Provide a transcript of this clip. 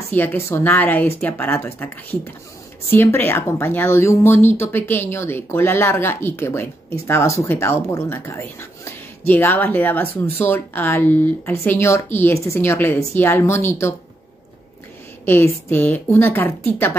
Hacía que sonara este aparato, esta cajita, siempre acompañado de un monito pequeño de cola larga y que, bueno, estaba sujetado por una cadena. Llegabas, le dabas un sol al señor y este señor le decía al monito, una cartita.